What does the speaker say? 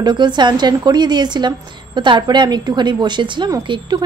ডোডোকেও স্নান টান করিয়ে দিয়েছিলাম। তো তারপরে আমি একটুখানি বসেছিলাম, ওকে একটুখানি।